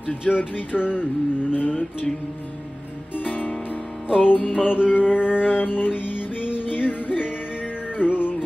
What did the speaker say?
The judge of eternity. Oh, mother, I'm leaving you here.